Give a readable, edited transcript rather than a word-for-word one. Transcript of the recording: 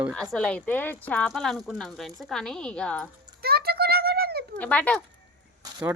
అసలు అయితే చేపలు అనుకున్నాం ఫ్రెండ్స్, కానీ ఇక బట్.